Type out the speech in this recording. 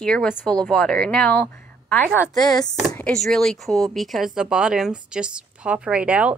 Here was full of water. Now, I got this is really cool because the bottoms just pop right out.